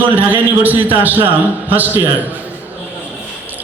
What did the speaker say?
যখন ঢাকা ইউনিভার্সিটিতে আসলাম first year.